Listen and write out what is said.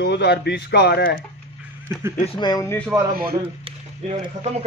2020 का आ रहा है, इसमें 19 वाला मॉडल इन्होंने ख़त्म।